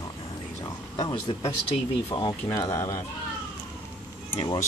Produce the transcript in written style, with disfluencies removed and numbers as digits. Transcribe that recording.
These are. That was the best TV for arcing out that I've had. It was.